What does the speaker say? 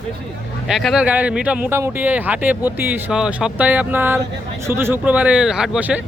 1000 গাড়ি মিটার মোটামুটি এই হাটে প্রতি সপ্তাহে আপনার শুধু শুক্রবারে হাট বসে।